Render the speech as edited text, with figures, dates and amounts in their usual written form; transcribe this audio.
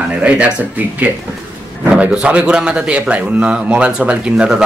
भनेर है। That's a trick के। तपाईँको सबै कुरामा त त्यो एप्लाई हुन्न। मोबाइल सोबाइल किन्दा त।